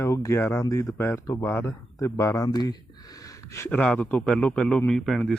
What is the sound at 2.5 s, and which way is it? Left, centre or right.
Speech, left.